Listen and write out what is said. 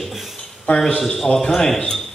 Pharmacists, all kinds.